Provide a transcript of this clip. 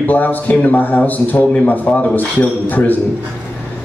Blouse came to my house and told me my father was killed in prison.